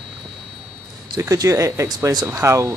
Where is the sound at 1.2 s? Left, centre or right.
Right.